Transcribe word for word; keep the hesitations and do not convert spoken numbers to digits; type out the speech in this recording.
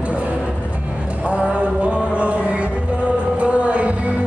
I wanna be loved by you.